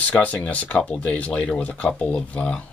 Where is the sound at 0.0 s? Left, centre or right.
Centre.